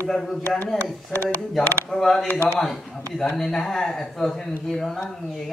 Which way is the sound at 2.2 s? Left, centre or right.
Left.